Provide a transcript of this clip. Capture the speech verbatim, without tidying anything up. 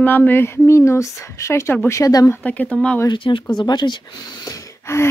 Mamy minus sześć albo siedem, takie to małe, że ciężko zobaczyć.